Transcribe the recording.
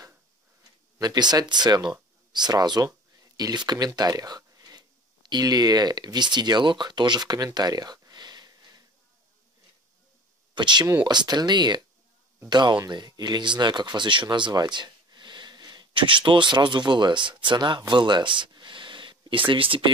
Написать цену сразу или в комментариях. Или вести диалог тоже в комментариях. Почему остальные дауны, или не знаю, как вас еще назвать, чуть что сразу в ЛС, цена в ЛС. Если вести